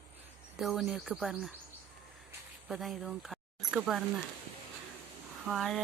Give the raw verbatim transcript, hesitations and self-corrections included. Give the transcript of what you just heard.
இதோ ஒன்று இருக்குது பாருங்கள். இப்போ தான் இதுவும் இருக்குது பாருங்கள். வாழை.